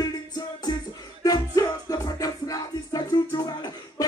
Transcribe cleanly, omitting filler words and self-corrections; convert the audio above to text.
Building churches, them church, them and them flag is as usual. But